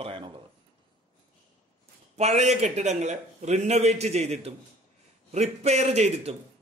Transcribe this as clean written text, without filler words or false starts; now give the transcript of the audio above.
പറയാനുള്ളത്. പഴയ കെട്ടിടങ്ങളെ റിനോവേറ്റ് ചെയ്തിട്ടും റിപ്പയർ ചെയ്തിട്ടും.